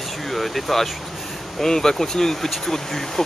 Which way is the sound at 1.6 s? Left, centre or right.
Centre.